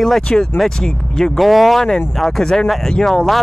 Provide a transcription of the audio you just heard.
Let you go on, and because they're not, you know, a lot